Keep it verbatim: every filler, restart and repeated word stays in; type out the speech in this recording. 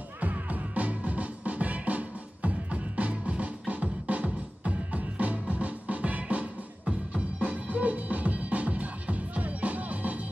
(no speech)